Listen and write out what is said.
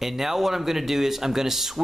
And now what I'm going to do is I'm going to switch.